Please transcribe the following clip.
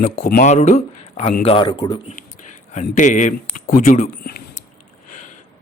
కుమారుడు అంగారకుడు, అంటే కుజుడు.